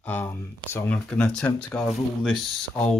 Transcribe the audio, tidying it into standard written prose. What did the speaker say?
So I'm going to attempt to go over all this old